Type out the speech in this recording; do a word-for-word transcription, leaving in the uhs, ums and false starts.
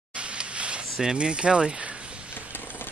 Sammy and Kelly.